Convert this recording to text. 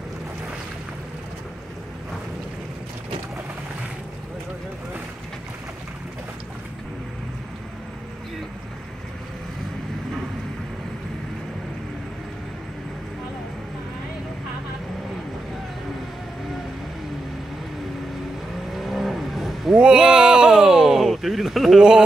우와! 대일이 날라. 우와.